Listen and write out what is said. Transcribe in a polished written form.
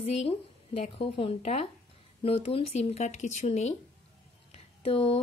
দেখো ফোনটা নতুন, সিম কার্ড কিছু নেই। তো।